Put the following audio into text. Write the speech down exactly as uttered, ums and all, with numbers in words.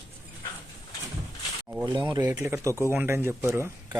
వాళ్ళేమో రేట్లు ఇక్కడ తక్కువగా ఉంటాయని చెప్పారు.